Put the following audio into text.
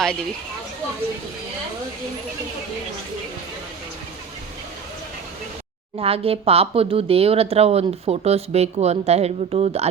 ಇದ್ದೀವಿ. ಹಾಗೆ ಪಾಪುದು ದೇವ್ರ ಹತ್ರ ಒಂದು ಫೋಟೋಸ್ ಬೇಕು ಅಂತ ಹೇಳ್ಬಿಟ್ಟು.